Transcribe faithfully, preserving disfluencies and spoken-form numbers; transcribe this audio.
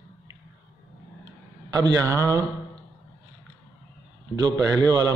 अब यहाँ जो पहले वाला।